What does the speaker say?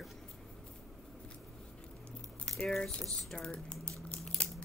There's a start.